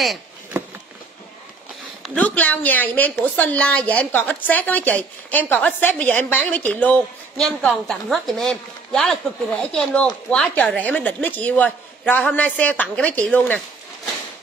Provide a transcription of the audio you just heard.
Nè. Nước lau nhà giùm em của Sunlight, dạ em còn ít set đó mấy chị. Em còn ít set bây giờ em bán cho mấy chị luôn. Nhanh còn chậm hết giùm em. Giá là cực kỳ rẻ cho em luôn. Quá trời rẻ mới đỉnh mấy chị yêu ơi. Rồi hôm nay sale tặng cho mấy chị luôn nè.